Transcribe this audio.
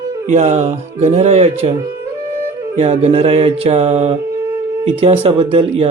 या गणरायाच्या इतिहासाबद्दल या.